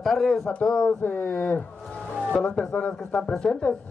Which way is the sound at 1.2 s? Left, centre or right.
Left.